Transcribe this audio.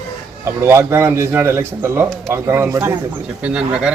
అప్పుడు వాగ్దానం చేసినాడు ఎలక్షన్లలో, వాగ్దానాన్ని బట్టి చెప్పిన దాని ప్రకారం.